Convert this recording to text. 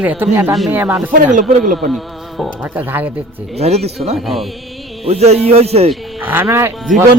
তুমি একটা মেয়ে মানুষ। পড়ে গেল, পড়ে গেল পানি। ও হয়তো ঝাড়ে দিচ্ছি। ঝাড়ে দিচ্ছ না? ওই যে ই হয়েছে। আমরা জীবন।